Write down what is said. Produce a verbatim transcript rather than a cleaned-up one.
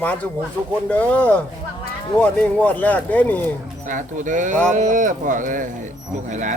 มานสุภูสุคนเด้อ งวดนี้งวดแรกเด้อนี่ สาธุเด้อพ่อเอ้ยให้ลูกให้หลาน